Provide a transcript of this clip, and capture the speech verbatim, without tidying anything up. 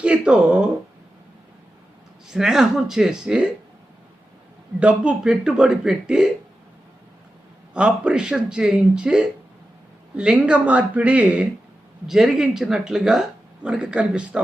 మంకీతో స్నేహం చేసి డబ్బు పెట్టుబడి పెట్టి ఆపరేషన్ చేయించి లింగ మార్పిడి జరిగించినట్లుగా మనకు కనిపిస్తూ.